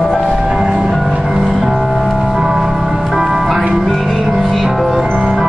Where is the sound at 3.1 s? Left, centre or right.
Centre.